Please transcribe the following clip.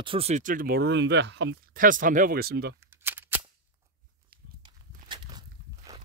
맞출 수 있을지 모르는데 한번 테스트 한번 해보겠습니다.